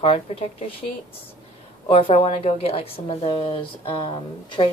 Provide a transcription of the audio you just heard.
Card protector sheets, or if I want to go get like some of those Trader